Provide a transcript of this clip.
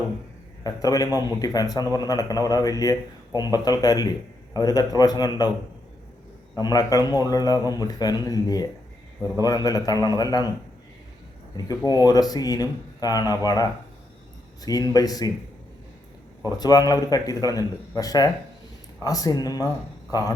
എത്ര വലിയ മമ്മൂട്ടി ഫാൻസാന്ന് പറഞ്ഞ് നടക്കണ അവിടെ വലിയ കൊമ്പത്തെ ആൾക്കാരില്ലേ, അവർക്ക് എത്ര പ്രാവശ്യം കണ്ടിട്ടുണ്ടാവും? നമ്മളെക്കാളും മുകളിലുള്ള മമ്മൂട്ടി ഫാനൊന്നും ഇല്ലേ? വെറുതെ പറയുന്നതല്ല, തള്ളണതല്ലാന്ന്. എനിക്കിപ്പോൾ ഓരോ സീനും കാണാപാടാ, scene by scene. കുറച്ച് ഭാഗങ്ങൾ അവർ കട്ട് ചെയ്ത് കളഞ്ഞിട്ടുണ്ട്. പക്ഷേ ആ സിനിമ കാണും.